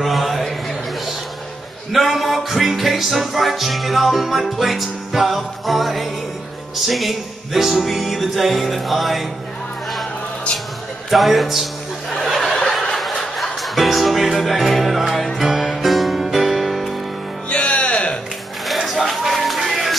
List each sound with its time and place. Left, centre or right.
0.0 s a sound: centre
1.9 s music: centre
11.1 s music: centre
12.9 s music: centre
17.5 s music: left
18.7 s a sound: centre